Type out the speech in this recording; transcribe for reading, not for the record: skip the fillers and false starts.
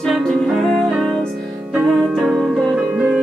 Empty house, that don't bother me.